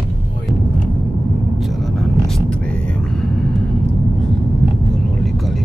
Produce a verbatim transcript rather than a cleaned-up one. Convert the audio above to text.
Jalanan ekstrim, penuh lika-liku.